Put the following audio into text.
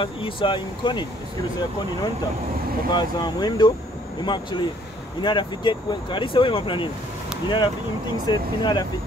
Esau him cunning. The scripture say cunning hunter. Because when him do, him actually, in order to get well, because this is what him planning. In order for him think said, in order for